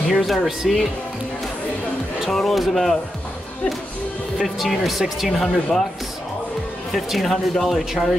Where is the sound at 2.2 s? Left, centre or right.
Centre.